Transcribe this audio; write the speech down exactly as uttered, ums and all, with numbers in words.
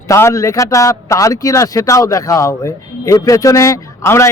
তার লেখাটা তার কিনা সেটাও দেখা হবে। এর পেছনে আমরা।